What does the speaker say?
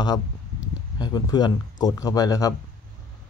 ครับ ให้เพื่อนๆกดเข้าไปเลยครับ